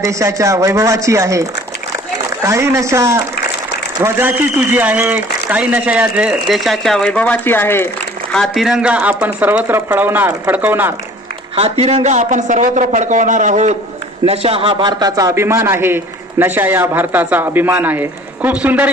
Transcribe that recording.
देशाच्या वैभवाची आहे. काही नशा ध्वजाची तुझी आहे, काही नशा या देशाच्या वैभवाची आहे. हा तिरंगा आपण सर्वत्र फडकवणार, हा तिरंगा आपण सर्वत्र फडकवणार आहोत. नशा हा भारताचा अभिमान आहे, नशा या भारताचा अभिमान आहे. खूप सुंदर.